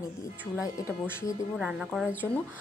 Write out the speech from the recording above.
দিয়ে চুলায় এটা বসিয়ে দেবো রান্না করার জন্য।